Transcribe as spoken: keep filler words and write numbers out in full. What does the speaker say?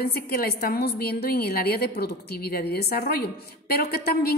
Que la estamos viendo en el área de productividad y desarrollo, pero que también